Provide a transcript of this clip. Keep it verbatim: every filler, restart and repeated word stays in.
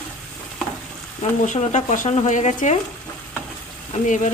আমার মশলাটা কষানো হয়ে গেছে। আমি এবারে।